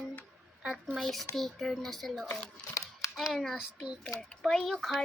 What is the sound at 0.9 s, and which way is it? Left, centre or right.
A child's voice, centre.